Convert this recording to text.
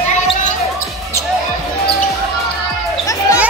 There you go.